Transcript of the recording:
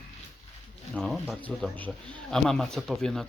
No, bardzo dobrze. A mama co powie na